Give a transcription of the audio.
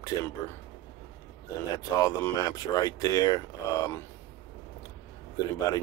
September. And that's all the maps right there. If anybody